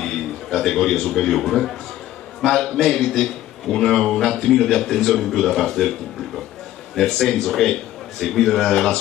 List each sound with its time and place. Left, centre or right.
0.0 s a man's voice: centre